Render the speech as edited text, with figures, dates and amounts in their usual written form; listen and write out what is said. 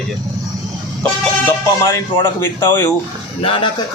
છે. ગપ્પા મારીને પ્રોડક્ટ વેચતા હોય એવું? ના ના.